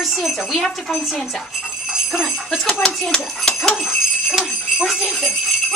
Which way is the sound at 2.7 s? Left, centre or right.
Centre.